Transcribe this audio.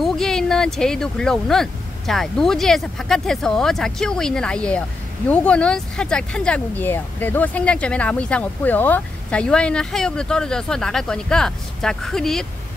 여기에 있는 제이드 글로우는 자, 노지에서 바깥에서 자, 키우고 있는 아이예요. 요거는 살짝 탄 자국이에요. 그래도 생장점에는 아무 이상 없고요. 자, 이 아이는 하엽으로 떨어져서 나갈 거니까 자, 크리.